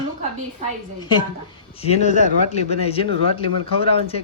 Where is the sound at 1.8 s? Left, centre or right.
Left.